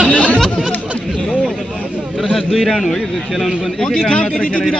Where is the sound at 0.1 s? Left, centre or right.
Left.